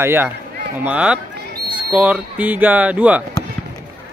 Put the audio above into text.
Ya, mohon maaf. Skor 3-2.